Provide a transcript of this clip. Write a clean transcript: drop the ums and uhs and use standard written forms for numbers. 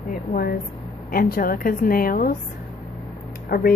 It was Angelica's Nails,